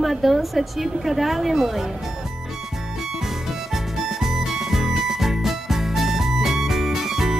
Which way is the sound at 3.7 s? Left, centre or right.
Centre.